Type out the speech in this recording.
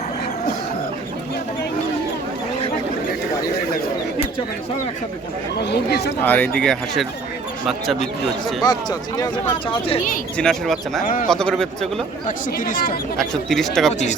আর এইদিকে হাঁসের বাচ্চা বিক্রি হচ্ছে। বাচ্চা চিনি আছে, বাচ্চা আছে। চীনা হাঁসের বাচ্চা না? কত করে বেচছে এগুলো? 130 টাকা। 130 টাকা পিস।